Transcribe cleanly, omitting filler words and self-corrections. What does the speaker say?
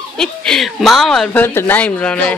Mama put the names on there.